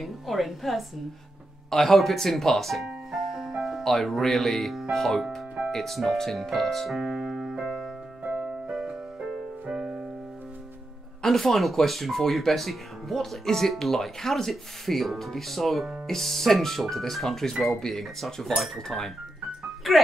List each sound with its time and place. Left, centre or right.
0.0 s speech: centre
1.7 s speech: centre
3.8 s speech: centre
8.2 s music: right
8.6 s music: centre
11.2 s speech: centre